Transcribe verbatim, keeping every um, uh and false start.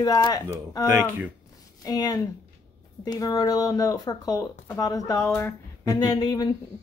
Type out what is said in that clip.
That. No, thank Um, you. And they even wrote a little note for Colt about his dollar. And then they even